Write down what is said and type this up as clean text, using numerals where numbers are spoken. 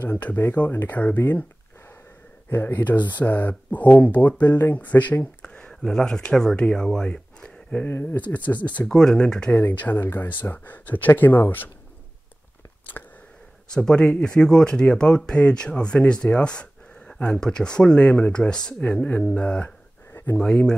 And Tobago in the Caribbean. He does home boat building, fishing, and a lot of clever DIY. It's a good and entertaining channel, guys, so check him out. So buddy, if you go to the About page of Vinny's Day Off and put your full name and address in my email.